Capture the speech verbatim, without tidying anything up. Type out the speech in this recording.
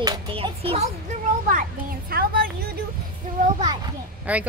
Dance. It's called the robot dance. How about you do the robot dance? All right, go.